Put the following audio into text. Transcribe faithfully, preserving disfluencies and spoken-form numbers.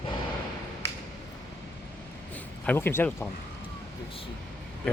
발목힘 진짜 좋다. 역시.